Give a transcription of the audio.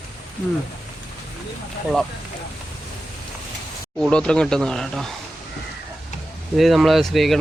കൊള്ളാം. കൂടോത്രം കിട്ടുന്നതാണ് കേട്ടോ. ഇത് നമ്മളെ.